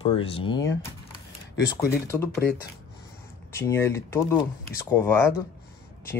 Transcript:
Motorzinho. Eu escolhi ele todo preto. Tinha ele todo escovado. Tinha